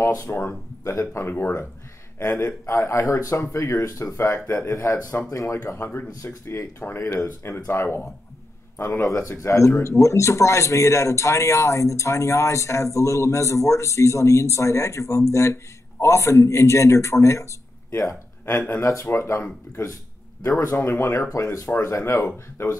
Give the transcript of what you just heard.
Storm that hit Punta Gorda. And I heard some figures to the fact that it had something like 168 tornadoes in its eyewall. I don't know if that's exaggerated. Wouldn't surprise me. It had a tiny eye, and the tiny eyes have the little mesovortices on the inside edge of them that often engender tornadoes. Yeah, and that's what because there was only one airplane, as far as I know, that was